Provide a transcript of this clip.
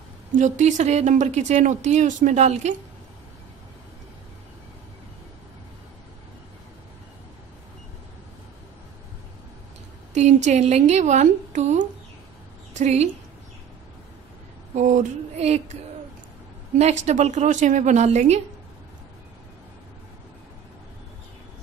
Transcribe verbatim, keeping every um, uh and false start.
जो तीसरे नंबर की चेन होती है उसमें डाल के तीन चेन लेंगे, one two three, और एक next double crochet में बना लेंगे।